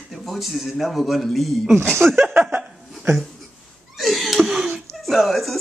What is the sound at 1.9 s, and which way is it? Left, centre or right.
Speech, right.